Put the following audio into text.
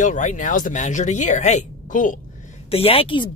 Right now is the manager of the year. Hey, cool. The Yankees.